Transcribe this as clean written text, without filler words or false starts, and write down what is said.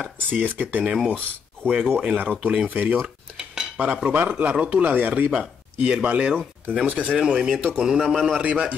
Si es que tenemos juego en la rótula inferior. Para probar la rótula de arriba y el valero, tendremos que hacer el movimiento con una mano arriba y